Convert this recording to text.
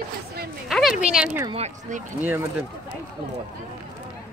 I gotta be down here and watch Libby. Yeah, me do.